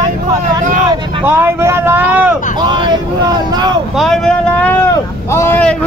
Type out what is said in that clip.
ปล่อยเพื่อนเรา ปล่อยเพื่อนเรา ปล่อยเพื่อนเรา ปล่อย